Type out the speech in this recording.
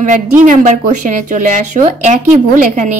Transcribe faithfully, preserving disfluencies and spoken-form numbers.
আমরা D number কোশ্চেনে চলে আসো, একই ভুল এখানে।